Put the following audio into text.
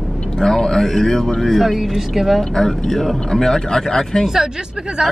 No, it is what it is. So you just give up? Yeah. I mean, I can't. So just because I